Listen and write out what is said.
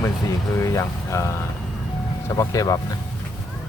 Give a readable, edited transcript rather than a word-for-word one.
14,000คืออย่างเฉพาะเคบับนะ